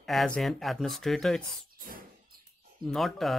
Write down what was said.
As an administrator, it's not